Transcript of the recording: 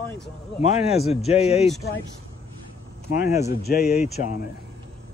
Mine has a JH. Stripes. Mine has a JH on it.